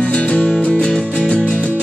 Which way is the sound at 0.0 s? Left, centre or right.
Left.